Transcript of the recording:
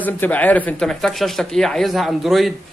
لازم تبقى عارف انت محتاج شاشتك إيه، عايزها اندرويد.